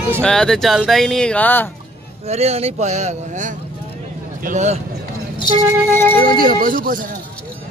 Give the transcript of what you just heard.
ऐ ते चलदा ही नहीं हैगा। अरे नहीं पाया हैगा है। ओदी हब्बा सुब्बा सारा।